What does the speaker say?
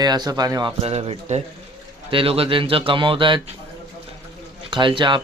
हे असं पाणी वापरायला भेटतंय. ते लोक त्यांचं कमवत आहेत खालच्या.